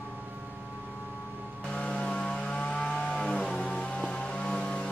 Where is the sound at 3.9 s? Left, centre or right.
Left.